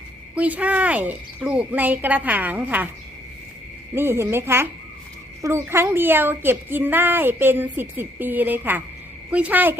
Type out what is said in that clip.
กุ้ยช่ายปลูกในกระถางค่ะ นี่เห็นไหมคะ ปลูกครั้งเดียวเก็บกินได้เป็น10 10ปีเลยค่ะ กุ้ยช่าย